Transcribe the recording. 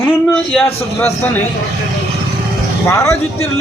म्हणून या सद्ग्रस्ताने 12 ज्योतिर्लिंग.